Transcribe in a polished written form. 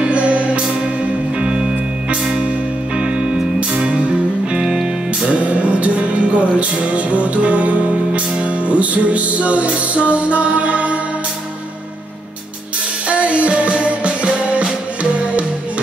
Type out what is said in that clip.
내 모든 걸 주고도 웃을 수 있어 난.